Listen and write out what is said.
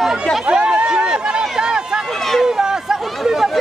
Valentin, ça roule plus là, ça roule plus, vas-y.